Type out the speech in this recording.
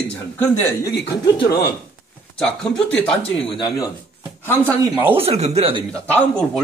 그런데 여기 컴퓨터는, 자, 컴퓨터의 단점이 뭐냐면 항상 이 마우스를 건드려야 됩니다. 다음 곡을.